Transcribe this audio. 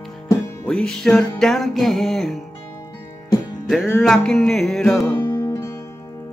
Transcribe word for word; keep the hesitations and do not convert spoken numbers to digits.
We shut it down again. They're locking it up.